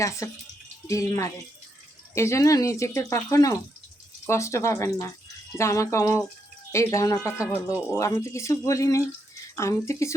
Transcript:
গাছে ঢিল মারে। এই জন্য নিজেকে কখনো কষ্ট পাবেন না যে আমাকে অমুক এই ধরনের কথা বললো, ও আমি তো কিছু বলিনি, আমি তো কিছু।